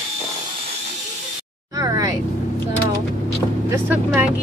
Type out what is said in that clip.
Alright, so just took Maggie.